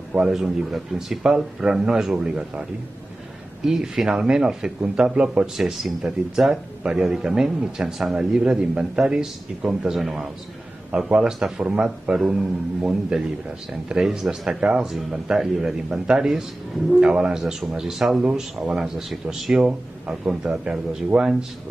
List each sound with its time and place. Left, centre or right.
0.3 s speech: centre
3.6 s speech: centre
5.6 s speech: centre